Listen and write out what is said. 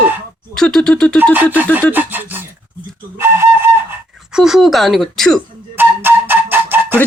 투, 투, 투, 투, 투, 투, 투, 투, 투, 투. 후후가 아니고 투.